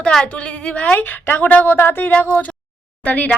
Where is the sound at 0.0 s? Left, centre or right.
Centre; by 2.1 s left.